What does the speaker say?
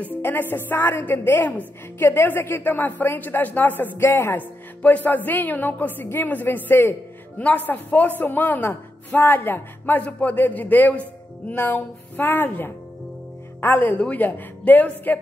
É necessário entendermos que Deus é quem toma a frente das nossas guerras, pois sozinho não conseguimos vencer. Nossa força humana falha, mas o poder de Deus não falha. Aleluia! Deus quer